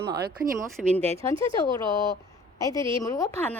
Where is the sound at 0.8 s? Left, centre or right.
Centre.